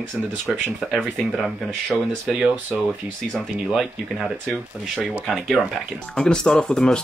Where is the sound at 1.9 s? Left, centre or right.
Left.